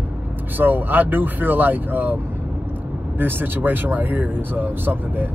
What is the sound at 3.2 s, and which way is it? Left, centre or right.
Speech, right.